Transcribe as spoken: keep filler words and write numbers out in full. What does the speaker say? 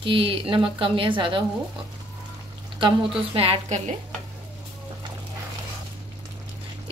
कि नमक कम या ज़्यादा हो, कम हो तो उसमें ऐड कर ले।